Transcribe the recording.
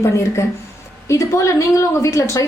பண்ணியிருக்கேன். இது போல் நீங்களும் உங்கள் வீட்டில் ட்ரை